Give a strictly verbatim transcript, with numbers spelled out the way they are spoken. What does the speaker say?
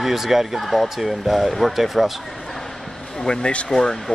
He was the guy to give the ball to, and uh, it worked out for us. When they score in goal.